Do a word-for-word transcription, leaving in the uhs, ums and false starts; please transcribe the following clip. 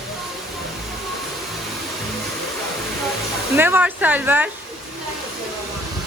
Ne var Selver?